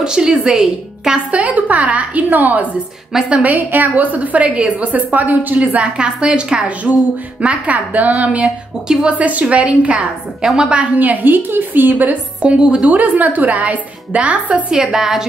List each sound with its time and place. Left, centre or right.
0.0 s a woman's voice: centre
1.3 s a woman's voice: right
3.1 s a woman's voice: centre
3.4 s a woman's voice: right
5.8 s a woman's voice: right
7.4 s a woman's voice: right
8.9 s a woman's voice: centre
9.2 s a woman's voice: right
10.4 s a woman's voice: centre
11.0 s a woman's voice: right
11.3 s a woman's voice: right
12.5 s a woman's voice: centre
12.8 s a woman's voice: right
14.7 s a woman's voice: centre